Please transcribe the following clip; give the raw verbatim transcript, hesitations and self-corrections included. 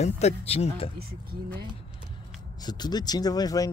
Tanta tinta. Ah, isso aqui, né? Isso tudo é tinta, vai, vai.